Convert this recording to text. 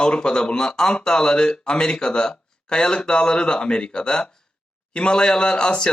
Avrupa'da bulunan. Ant Dağları Amerika'da. Kayalık Dağları da Amerika'da. Himalayalar Asya'da.